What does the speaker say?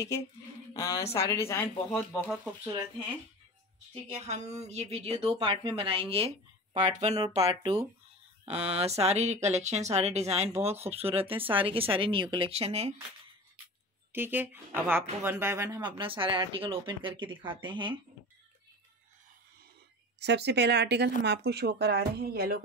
ठीक है, सारे डिज़ाइन बहुत बहुत खूबसूरत हैं। ठीक है, हम ये वीडियो दो पार्ट में बनाएंगे, पार्ट 1 और पार्ट 2। सारी कलेक्शन, सारे डिज़ाइन बहुत खूबसूरत हैं, सारे के सारे न्यू कलेक्शन हैं। ठीक है, अब आपको one by one हम अपना सारे आर्टिकल ओपन करके दिखाते हैं। सबसे पहला आर्टिकल हम आपको शो करा रहे हैं येलो।